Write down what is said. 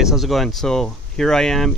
How's it going? So here I am.